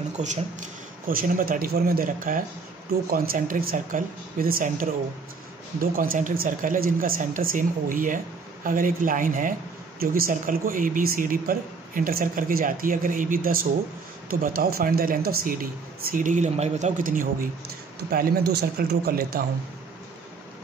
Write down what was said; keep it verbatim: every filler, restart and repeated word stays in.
Question question number thirty four में दे रखा है two concentric circle with centre O। दो कॉन्सेंट्रिक सर्कल है जिनका सेंटर सेम ओ ही है। अगर एक लाइन है जो कि सर्कल को A B C D पर इंटरसेक्ट करके जाती है, अगर ए बी दस हो तो बताओ find the length of C D, C D की लंबाई बताओ कितनी होगी। तो पहले मैं दो सर्कल ड्रॉ कर लेता हूँ।